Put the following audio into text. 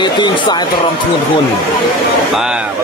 ទាញខ្សែត្រង់ធ្ងន់ធ្ងន់បាទ។